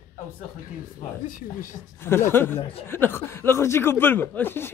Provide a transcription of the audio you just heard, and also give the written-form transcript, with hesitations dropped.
اوسخ اللي كاين في الصباح. بلاتي بلاتي. لا خرجي كب الماء.